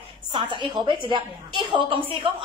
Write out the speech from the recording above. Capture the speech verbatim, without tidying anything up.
三十一号买一粒，一号公司讲。